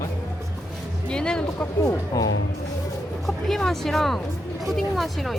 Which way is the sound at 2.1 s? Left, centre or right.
Left.